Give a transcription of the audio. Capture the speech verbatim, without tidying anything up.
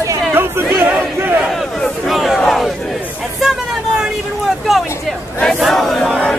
Don't forget healthcare! And some of them aren't even worth going to. And some of them aren't.